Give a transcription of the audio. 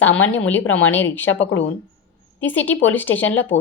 सामान्य मुलीप्रमाणे रिक्षा पकडून ती सिटी पोलीस स्टेशनला.